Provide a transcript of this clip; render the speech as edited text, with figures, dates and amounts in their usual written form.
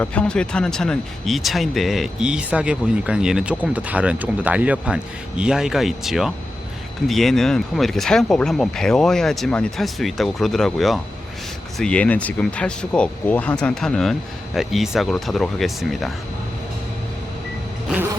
평소에 타는 차는 이 차인데 이 싹에 보니까 얘는 조금 더 다른, 조금 더 날렵한 이 아이가 있지요. 근데 얘는 한번 이렇게 사용법을 한번 배워야지만이 탈 수 있다고 그러더라고요. 그래서 얘는 지금 탈 수가 없고 항상 타는 이 싹으로 타도록 하겠습니다.